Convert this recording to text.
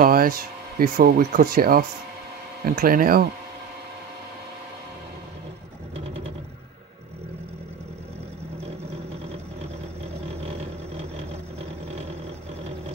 Size before we cut it off and clean it up.